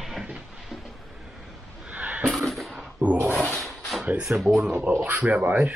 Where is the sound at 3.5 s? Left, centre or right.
Centre.